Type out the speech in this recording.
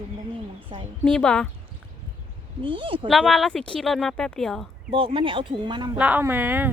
บ่มีหมองใส่ มีบ่ นี่ข่อย แล้วว่าเราสิขี่รถมาแป๊บเดียว บอกมันให้เอาถุงมานำ เราเอามา